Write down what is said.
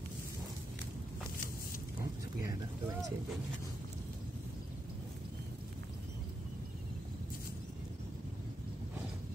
Đó, sắp ra đó, các bạn xem kỹ.